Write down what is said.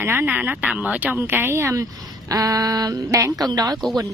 Nó tầm ở trong cái bán cân đối của Quỳnh.